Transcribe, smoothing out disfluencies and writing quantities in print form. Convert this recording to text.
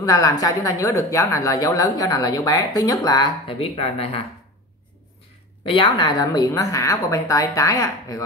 Chúng ta làm sao chúng ta nhớ được dấu này là dấu lớn, dấu này là dấu bé? Thứ nhất là thầy viết ra này ha. Cái dấu này là miệng nó hả qua bên tay trái á, thì gọi.